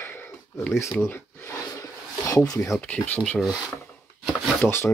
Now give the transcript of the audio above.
At least it'll hopefully help to keep some sort of dust out.